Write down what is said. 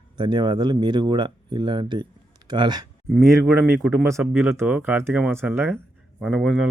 ధన్యవాదాలు. మీరు కూడా ఇలాంటి మీరు కూడా మీ కుటుంబ సభ్యులతో కార్తీక మాసంలో వనభోజనాలు.